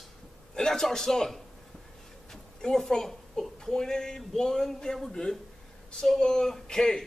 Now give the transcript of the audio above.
And that's our sun. And we're from 0.8, 1, yeah, we're good. So, K.